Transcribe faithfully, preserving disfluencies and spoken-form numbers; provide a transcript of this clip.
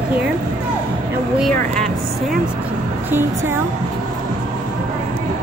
Here, and we are at Sam's Club. Can you tell?